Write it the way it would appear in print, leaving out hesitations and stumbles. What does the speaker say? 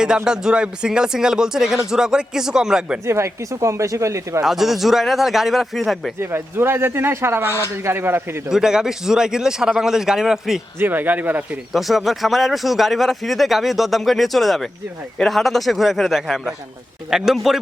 এই দামটা জোড়ায় সিঙ্গেল সিঙ্গেল বলছেন, এখানে জোড়া করে কিছু কম রাখবেন। জি ভাই, কিছু কম বেশি করে নিতে পারবেন। আর যদি জোড়ায় না তাহলে গাড়ি ভাড়া ফ্রি থাকবে। জি ভাই, জোড়ায় যেতে নাই সারা বাংলাদেশ গাড়ি ভাড়া ফ্রি দেবো। দুইটা গাভি জোড়ায় কিনলে সারা বাংলাদেশ গাড়ি ভাড়া ফ্রি। জি ভাই, গাড়ি ভাড়া ফ্রি। দর্শক আপনার খামারে আসবে, শুধু গাড়ি ভাড়া ফ্রি দিয়ে গাভি দরদাম করে নিয়ে চলে যাবে। জি ভাই। এটা হাঁটা দর্শক ঘুরে ফিরে দেখায় আমরা। দেখান ভাই। একদম।